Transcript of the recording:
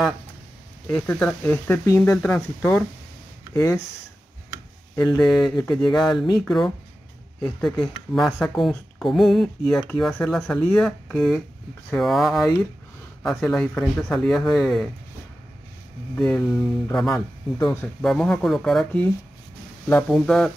Este pin del transistor es el que llega al micro, este que es masa común, y aquí va a ser la salida que se va a ir hacia las diferentes salidas del ramal. Entonces vamos a colocar aquí la punta.